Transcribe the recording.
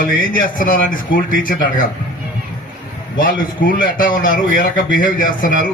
వాళ్ళు ఏం చేస్తున్నారని స్కూల్ టీచర్ని అడగాలి. వాళ్ళు స్కూల్లో ఎట్టా ఉన్నారు, ఏ రకం బిహేవ్ చేస్తున్నారు.